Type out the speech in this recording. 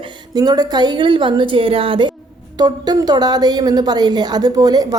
നിങ്ങളുടെ കൈകളിൽ വന്നു ചേരാതെ തൊട്ടും തൊടാതെയും എന്ന് പറയില്ലേ, അതുപോലെ.